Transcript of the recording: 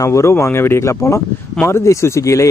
வரும். வாங்க வீடியோக்குள்ள போகலாம். மாருதி சுசுகியில்.